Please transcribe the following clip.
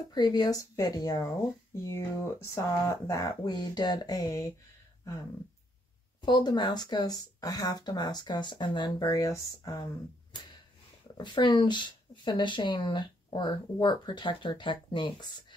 The previous video, you saw that we did a full Damascus, a half Damascus, and then various fringe finishing or warp protector techniques.